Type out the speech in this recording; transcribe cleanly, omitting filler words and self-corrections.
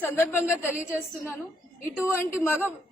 సందర్భంగా తెలియజేస్తున్నాను. ఇటువంటి మగ